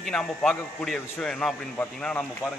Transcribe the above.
நம்ம பார்க்கக்கூடிய விஷயம் என்ன அப்படின்னு பார்த்தீங்கன்னா, நம்ம பாருங்க.